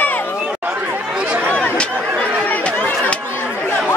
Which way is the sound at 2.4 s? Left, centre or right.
Left.